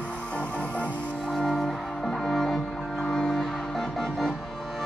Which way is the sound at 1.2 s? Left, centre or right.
Centre.